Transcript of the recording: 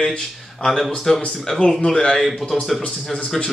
a nebo jste ho, myslím, evolvnuli a i potom jste prostě s ním zeskočili.